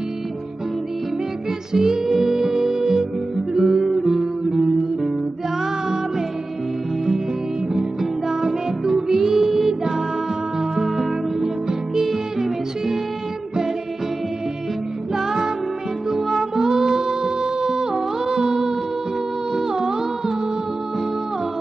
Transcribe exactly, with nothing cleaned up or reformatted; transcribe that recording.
Dime que sí, dame, dame tu vida, quiéreme siempre, dame tu amor.